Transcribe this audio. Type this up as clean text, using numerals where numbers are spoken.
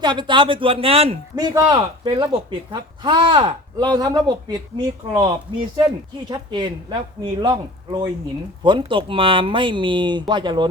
จะไปตามไปตรวจงาน นี่ก็เป็นระบบปิดครับ ถ้าเราทำระบบปิดมีกรอบมีเส้นที่ชัดเจนแล้วมีร่องโรยหินฝนตกมาไม่มีว่าจะล้น